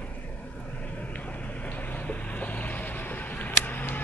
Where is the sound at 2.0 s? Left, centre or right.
Left.